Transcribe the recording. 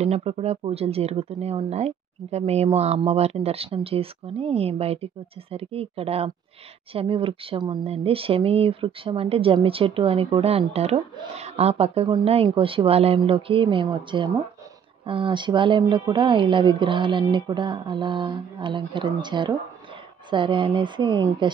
వెళ్ళినప్పుడు కూడా పూజలు జరుగుతూనే ఉన్నాయి. ఇంకా మేము ఆ అమ్మవారిని దర్శనం చేసుకొని బయటికి వచ్చేసరికి ఇక్కడ శమి వృక్షం ఉందండి. శమి వృక్షం అంటే జమ్మి చెట్టు అని కూడా అంటారు. ఆ పక్కగుండా ఇంకో శివాలయంలోకి మేము వచ్చాము. శివాలయంలో కూడా ఇలా విగ్రహాలన్నీ కూడా అలా అలంకరించారు. సరే అనేసి ఇంకా.